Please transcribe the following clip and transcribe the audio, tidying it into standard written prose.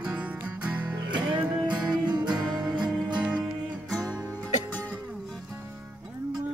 Every way. And